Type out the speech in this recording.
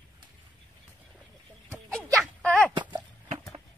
Ây da.